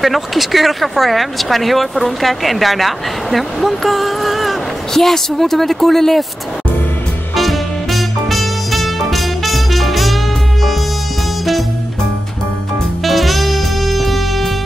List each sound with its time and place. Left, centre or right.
0.0 s speech: centre
7.3 s music: centre
13.0 s music: centre